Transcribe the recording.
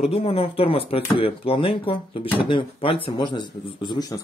Продумано, тормоз працює плавненько, тобі ж одним пальцем можна зручно.